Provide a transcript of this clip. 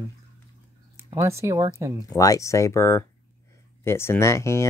I want to see it working. Lightsaber fits in that hand.